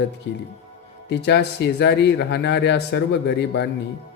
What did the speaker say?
केली. तिच्या शेजारी राहणाऱ्या सर्व गरिबांनी.